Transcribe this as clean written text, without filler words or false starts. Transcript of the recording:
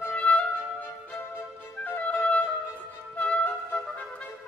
(no speech)